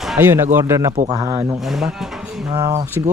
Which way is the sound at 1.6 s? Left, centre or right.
Centre.